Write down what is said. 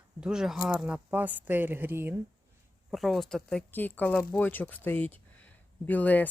Дуже гарна пастель грін. Просто такий колобочок стоїть.